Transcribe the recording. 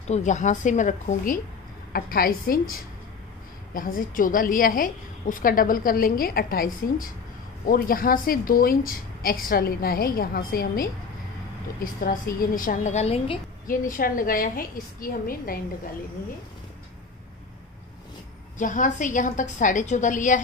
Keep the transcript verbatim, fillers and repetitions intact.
तो यहाँ से मैं रखूँगी अट्ठाईस इंच, यहाँ से चौदह लिया है उसका डबल कर लेंगे अट्ठाईस इंच, और यहाँ से दो इंच एक्स्ट्रा लेना है यहाँ से हमें। तो इस तरह से ये निशान लगा लेंगे। ये निशान लगाया है, इसकी हमें लाइन लगा लेनी है। यहाँ से यहाँ तक साढ़े चौदह लिया है।